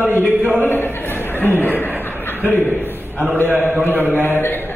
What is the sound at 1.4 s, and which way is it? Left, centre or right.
A man's voice, left.